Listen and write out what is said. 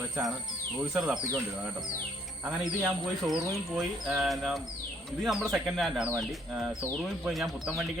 വെച്ചാണ് ക്രൂയിസർ തപ്പിക്കൊണ്ടിരുന്നത് കേട്ടോ. അങ്ങനെ ഇത് ഞാൻ പോയി ഷോറൂമിൽ പോയി, ഇത് നമ്മുടെ സെക്കൻഡ് ഹാൻഡാണ് വണ്ടി. ഷോറൂമിൽ പോയി ഞാൻ പുത്തൻ വണ്ടിക്ക്.